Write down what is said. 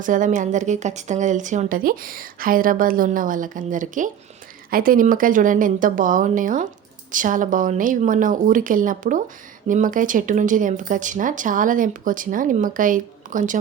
కదా, మీ అందరికీ ఖచ్చితంగా తెలిసి ఉంటుంది హైదరాబాద్లో ఉన్న వాళ్ళకందరికీ. అయితే నిమ్మకాయలు చూడండి ఎంత బాగున్నాయో, చాలా బాగున్నాయి. ఇవి మొన్న ఊరికి వెళ్ళినప్పుడు నిమ్మకాయ చెట్టు నుంచి తెంపుకొచ్చిన, చాలా తెంపుకొచ్చిన నిమ్మకాయ కొంచెం.